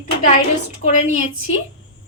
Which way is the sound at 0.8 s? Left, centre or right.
Left.